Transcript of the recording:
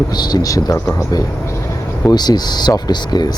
কিছু জিনিসের দরকার হবে, which is soft skills.